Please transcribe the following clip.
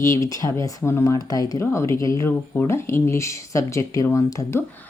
ವಿದ್ಯಾಭ್ಯಾಸವನ್ನು ಮಾಡ್ತಾ ಇದ್ದೀರೋ ಅವರಿಗೆಲ್ಲರಿಗೂ ಕೂಡ ಇಂಗ್ಲೀಷ್ ಸಬ್ಜೆಕ್ಟ್ ಇರುವಂಥದ್ದು.